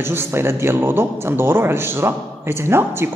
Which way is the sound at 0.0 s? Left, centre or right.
Right.